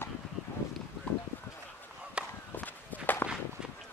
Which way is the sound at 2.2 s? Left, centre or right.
Centre.